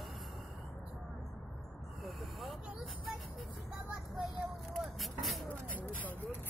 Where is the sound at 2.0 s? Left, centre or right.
Centre.